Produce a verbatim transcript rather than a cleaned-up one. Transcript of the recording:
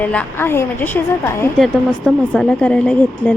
आहे, म्हणजे शिजत आहे. इथे आता मस्त मसाला करायला घेतलेला.